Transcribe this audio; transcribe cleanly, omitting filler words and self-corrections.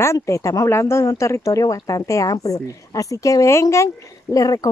Estamos hablando de un territorio bastante amplio. Sí. Así que vengan, les recomiendo.